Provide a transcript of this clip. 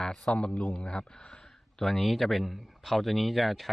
ซ่อมบำรุงนะครับ ตัวนี้จะเป็นเพลาตัวนี้จะใช้